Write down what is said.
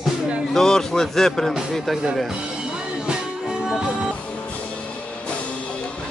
Doors, Led Zeppelin и так далее.